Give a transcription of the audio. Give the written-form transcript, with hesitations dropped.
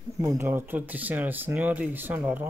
Buongiorno a tutti signore e signori, sono.